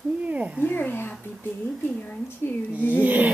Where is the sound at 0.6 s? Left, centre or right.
Left.